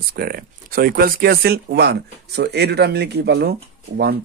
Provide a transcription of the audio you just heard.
Square A. So equals কি আছিল? 1। চ' এই দুটা মিলি কি পালো? 1।